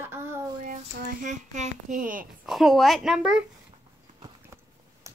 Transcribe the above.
What number?